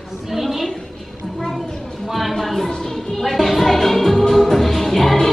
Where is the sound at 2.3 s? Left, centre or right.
Centre.